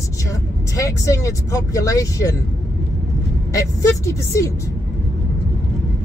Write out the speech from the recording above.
Taxing its population at 50%.